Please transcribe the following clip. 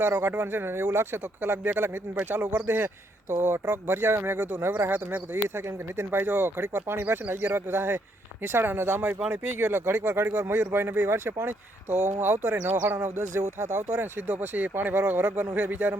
કાઢવાનું છે ને એવું લાગશે તો કલાક 2 કલાક નીતિનભાઈ ચાલુ કરી દે તો ટ્રક ભરી આવે. મેં કીધું નવરા હે તો મેં કીધું એ થાય, કેમ કે નીતિનભાઈ જો ઘડીક વાર પાણી ભરશે ને 11 વાગે જાય નિશાળા અને આમાં પાણી પી ગયું, એટલે ઘડીક વાર મયુરભાઈને બે વારશે પાણી. તો હું આવતો રહી 9, 9:30, 10 જેવું થાય તો આવતો રહે ને સીધો પછી પાણી ભરવા વરગવાનું છે બીજા.